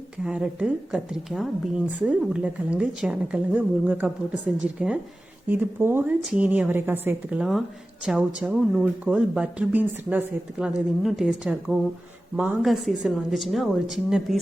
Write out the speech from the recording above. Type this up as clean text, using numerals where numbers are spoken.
Carrot, கத்திரிக்காய், beans, உருளைக்கிழங்கு, சேனக்கிழங்கு, முருங்கைக்காய் போட்டு செஞ்சுருக்கேன். இது போக சீனி அவரைக்காய் சேர்த்துக்கலாம். சவ் சவ், நூல்கோல், பட்டர் பீன்ஸ் இருந்தால் சேர்த்துக்கலாம். அது இன்னும் டேஸ்ட்டாக இருக்கும். மாங்காய் சீசன் வந்துச்சுன்னா ஒரு சின்ன பீஸ்.